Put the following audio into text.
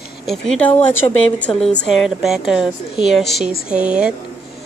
If you don't want your baby to lose hair in the back of he or she's head,